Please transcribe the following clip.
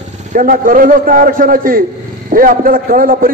त्यांना गरजच नाही आरक्षणाची, हे आपल्याला कळायला.